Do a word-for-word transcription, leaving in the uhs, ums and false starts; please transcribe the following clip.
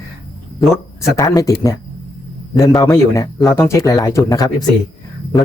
รถสตาร์ทไม่ติดเนี่ย เดินเบาไม่อยู่เนี่ยเราต้องเช็คหลาย ๆ จุดนะครับ เอฟ ซี เรา